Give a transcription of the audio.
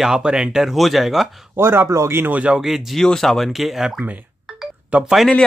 यहाँ पर एंटर हो जाएगा और आप लॉगिन हो जाओगे जियो सावन के ऐप में। तो अब फाइनली।